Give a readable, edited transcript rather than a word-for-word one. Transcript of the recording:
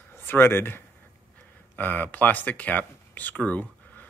Threaded plastic cap screw.